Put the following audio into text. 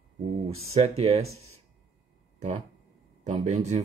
O 7S, tá? Também.